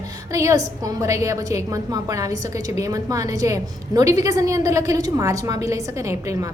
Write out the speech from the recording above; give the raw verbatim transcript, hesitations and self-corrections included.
અને yes, form ભરાઈ ગયા પછી એક મંથમાં પણ આવી શકે છે, બે મંથમાં, અને જે નોટિફિકેશનની અંદર લખેલું છે માર્ચમાં બી લઈ શકે ને એપ્રિલમાં.